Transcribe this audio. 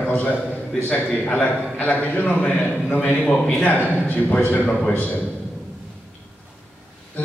Cosa de esa que a la que yo no me animo a opinar si puede ser o no puede ser.